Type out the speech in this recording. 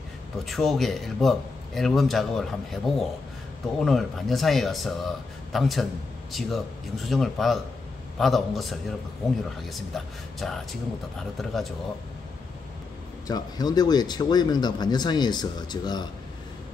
또 추억의 앨범 작업을 한번 해보고 또 오늘 반려상에 가서 당첨 지급 영수증을 받아온 것을 여러분 공유를 하겠습니다. 자, 지금부터 바로 들어가죠. 자, 해운대구의 최고의 명당 반려상회에서 제가